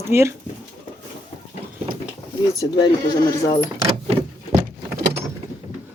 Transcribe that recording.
Двір. Дивіться, двері позамерзали.